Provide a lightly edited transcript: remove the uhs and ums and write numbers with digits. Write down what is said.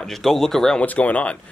Just go look around what's going on.